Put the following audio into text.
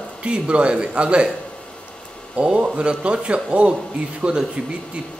Ti brojevi, a gle, ovo, verovatnoća ovog ishoda će biti.